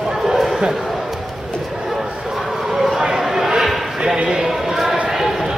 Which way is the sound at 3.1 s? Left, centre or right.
Centre.